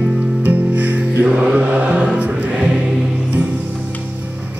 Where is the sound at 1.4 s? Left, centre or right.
Right.